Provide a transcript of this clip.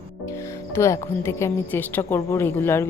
তো এখন থেকে আমি চেষ্টা করব রেগুলার।